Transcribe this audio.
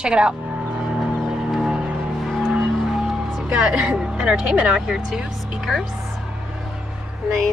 Check it out. So you've got entertainment out here too, speakers. Nice.